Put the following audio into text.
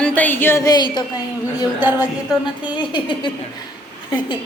થઈ ગયો છે, એ તો કઈ વિડીયો ઉતારવા જતો નથી.